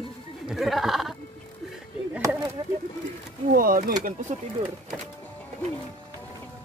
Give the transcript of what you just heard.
Wah, nu ikan pesut tidur.